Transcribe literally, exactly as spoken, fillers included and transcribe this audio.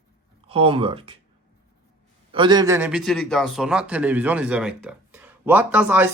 homework. Ödevlerini bitirdikten sonra televizyon izlemekte. What does I